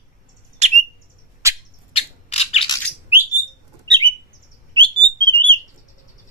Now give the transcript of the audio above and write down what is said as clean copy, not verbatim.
(no speech)